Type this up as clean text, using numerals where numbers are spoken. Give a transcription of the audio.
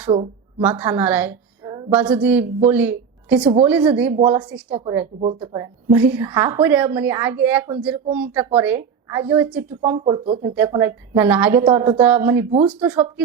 মাথা নাড়ায়, বা যদি বলি কিছু বলি, যদি বলার চেষ্টা করে আর কি, বলতে পারেন, মানে হা করে, মানে আগে এখন যেরকমটা করে আগে হচ্ছে একটু কম করতো, কিন্তু এখন না না আগে তো অতটা মানে বুঝতো সবকিছু।